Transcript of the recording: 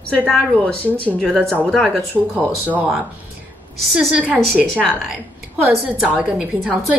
所以大家如果心情觉得找不到一个出口的时候啊，试试看写下来，或者是找一个你平常最